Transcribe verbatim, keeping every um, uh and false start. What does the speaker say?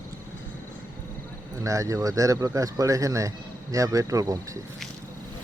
અને આજે વધારે પ્રકાશ પડે છે ને ત્યાં પેટ્રોલ પંપ છે.